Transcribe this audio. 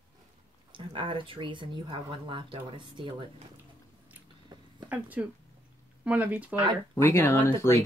I'm out of trees and you have one left. I want to steal it. I have two. One of each flavor. We can honestly